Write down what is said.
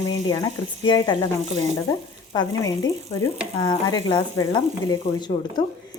വേണ്ടിയാണ്, ക്രിസ്പി ആയിട്ടല്ല നമുക്ക് വേണ്ടത്. അപ്പോൾ അതിന് വേണ്ടി ഒരു അര ഗ്ലാസ് വെള്ളം ഇതിലേക്ക് ഒഴിച്ചു കൊടുത്തു.